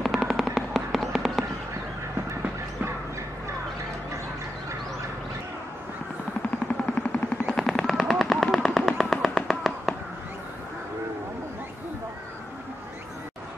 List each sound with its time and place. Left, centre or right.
0.0 s a sound: centre
0.6 s fireworks: centre
6.9 s vehicle: centre
7.5 s vehicle: centre